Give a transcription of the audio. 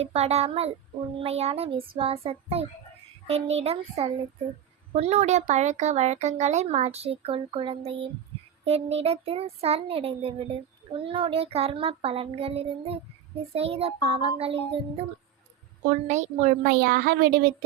படாமல் உண்மையான விசுவாசத்தை என்னிடம் செலுத்து. உன்னுடைய பழக்க வழக்கங்களை மாற்றிக்கொள் குழந்தையே. என்னிடத்தில் சரணடைந்து விடு. உன்னுடைய கர்ம பலன்களிலிருந்து, நீ செய்த பாவங்களிலிருந்தும் உன்னை முழுமையாக விடுவித்து.